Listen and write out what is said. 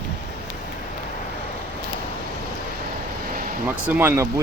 Максимально.